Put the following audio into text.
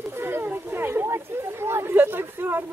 Я так все гарно.